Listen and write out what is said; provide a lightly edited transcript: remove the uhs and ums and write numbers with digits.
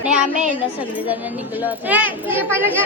आणि आम्ही आहे ना सगळेजण निघलो आता.